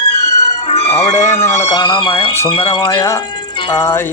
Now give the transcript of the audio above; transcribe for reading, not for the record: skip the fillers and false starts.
അവിടെ നിങ്ങൾ കാണാമായ സുന്ദരമായ.